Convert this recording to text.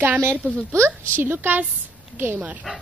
Gamer PvP și Lucas Gamer.